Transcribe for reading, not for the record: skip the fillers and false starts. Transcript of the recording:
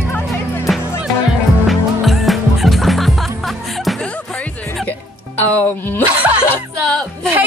This is crazy. Okay. What's up? Hey.